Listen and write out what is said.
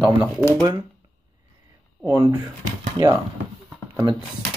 Daumen nach oben. Und ja, damit.